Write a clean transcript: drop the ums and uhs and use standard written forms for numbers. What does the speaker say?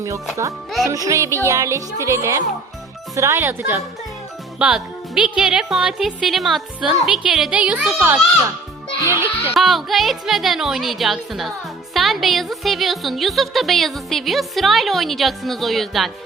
Yoksa şunu şuraya bir yerleştirelim. Sırayla atacağız. Bak, bir kere Fatih Selim atsın, bir kere de Yusuf atsın. Birlikte kavga etmeden oynayacaksınız. Sen beyazı seviyorsun. Yusuf da beyazı seviyor. Sırayla oynayacaksınız o yüzden.